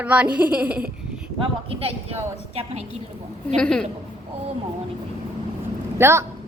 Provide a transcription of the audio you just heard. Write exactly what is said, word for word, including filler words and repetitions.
บ่นี่ ว่าบอกกินได้อยู่สิจับมาให้กินหรือบ่จับกินหรือบ่โอ้หมอนี่ เลอะ